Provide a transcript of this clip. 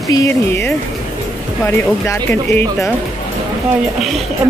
Pier hier, waar je ook daar kunt eten. Oh ja.